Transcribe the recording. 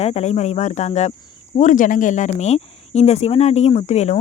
தலைமறைவாக இருக்காங்க. ஊர் ஜனங்க எல்லாருமே இந்த சிவனாண்டியும் முத்துவேலும்.